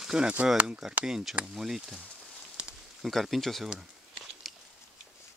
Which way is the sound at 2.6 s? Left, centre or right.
Centre.